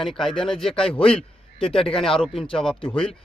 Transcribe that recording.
आणि कायद्यानं जे काही होईल ते त्या ठिकाणी आरोपींच्या बाबतीत होईल.